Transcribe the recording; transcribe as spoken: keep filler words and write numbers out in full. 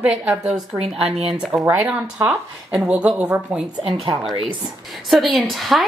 Bit of those green onions right on top, and we'll go over points and calories. So the entire